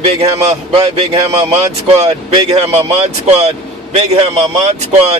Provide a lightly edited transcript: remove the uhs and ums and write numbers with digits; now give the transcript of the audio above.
Big Hammer, bye Big Hammer, Mod Squad, Big Hammer, Mod Squad, Big Hammer, Mod Squad.